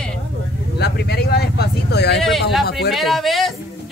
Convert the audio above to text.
La primera iba despacito, ya después bajó más fuerte. La primera vez.